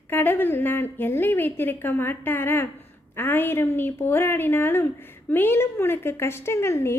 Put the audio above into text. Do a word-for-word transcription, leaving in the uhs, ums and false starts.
கடவுள் நான் எல்லை வைத்திருக்க மாட்டாரா? ஆயிரம் நீ போராடினாலும் மேலும் உனக்கு கஷ்டங்கள்.